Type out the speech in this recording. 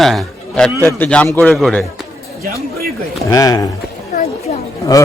হ্যাঁ, একটা একটা জাম করে করে। হ্যাঁ।